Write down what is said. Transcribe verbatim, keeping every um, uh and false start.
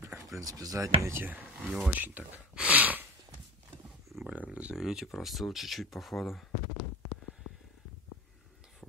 В принципе, задние эти не очень так. Блин, извините, простыл чуть-чуть походу.